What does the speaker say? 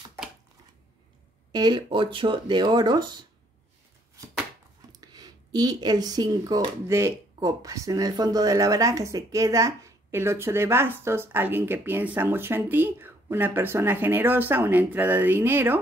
El 8 de oros y el 5 de copas. En el fondo de la baraja se queda el 8 de bastos, alguien que piensa mucho en ti, una persona generosa, una entrada de dinero.